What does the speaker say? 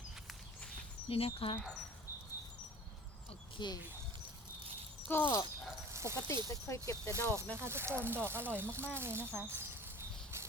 นี่นะคะ โอเค ก็ปกติจะเคยเก็บแต่ดอกนะคะ ทุกคนดอกอร่อยมากๆเลยนะคะ